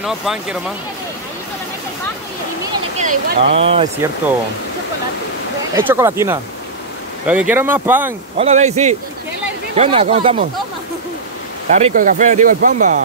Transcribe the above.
No, pan quiero más. Ahí solamente el pan y mire, le queda igual. Ah, es cierto. Chocolate. Es chocolatina. Lo que quiero más pan. Hola, Daisy. ¿Qué onda? ¿Cómo estamos? Está rico el café, digo el pan, va.